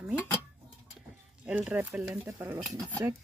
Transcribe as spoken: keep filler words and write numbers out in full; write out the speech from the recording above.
Mí. El repelente para los insectos.